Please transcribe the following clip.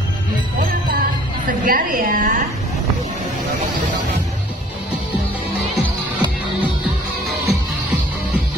Segar ya.